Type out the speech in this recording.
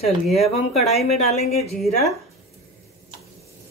चलिए अब हम कढ़ाई में डालेंगे जीरा।